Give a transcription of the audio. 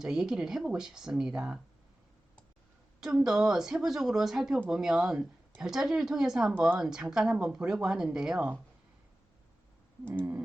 얘기를 해보고 싶습니다. 좀 더 세부적으로 살펴보면 별자리를 통해서 한번 잠깐 한번 보려고 하는데요.